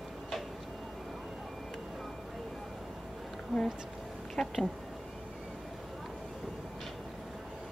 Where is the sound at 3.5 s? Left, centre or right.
Centre.